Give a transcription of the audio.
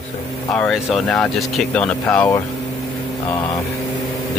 All right, so now I just kicked on the power.